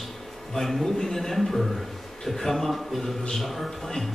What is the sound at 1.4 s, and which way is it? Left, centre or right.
A man's voice, centre.